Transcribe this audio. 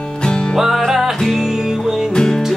What I hear when you